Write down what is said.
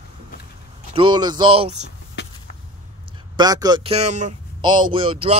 Dual exhaust, backup camera, all-wheel drive.